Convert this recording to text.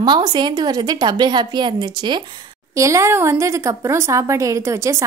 அம்மாவும் சேர்ந்து வர்றது டபுள் ஹாப்பியாக இருந்துச்சு. எல்லாரும் வந்ததுக்கப்புறம் சாப்பாடு எடுத்து வச்சு.